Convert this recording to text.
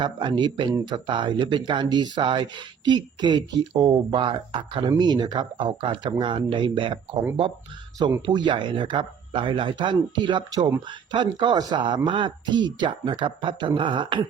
ครับ อันนี้เป็นสไตล์หรือเป็นการดีไซน์ที่ KTO by Academy นะครับ เอาการทำงานในแบบของบ๊อบทรงผู้ใหญ่นะครับ หลายๆ ท่านที่รับชม ท่านก็สามารถที่จะนะครับพัฒนา